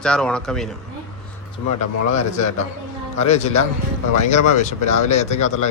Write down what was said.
അച്ചാറ് ഉണക്കമീനും ചുമ്മാ കേട്ടോ, മുളക് അരച്ചത് കേട്ടോ. കറി വെച്ചില്ല. ഭയങ്കരമായ വിശപ്പ്. രാവിലെ ഏത്തക്കകത്തുള്ള.